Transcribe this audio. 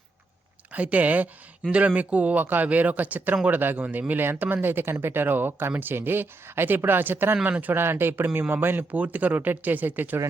అయితే ఇందులో మీకు వేరొక చిత్రం కూడా దాగి ఉంది. మీలో ఎంతమంది అయితే కనిపెట్టారో కామెంట్ చేయండి. అయితే ఇప్పుడు ఆ చిత్రాన్ని మనం చూడాలంటే ఇప్పుడు మీ మొబైల్ని పూర్తిగా రొటేట్ చేసి అయితే చూడండి.